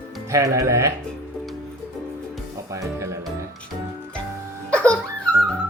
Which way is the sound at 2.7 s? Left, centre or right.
Right.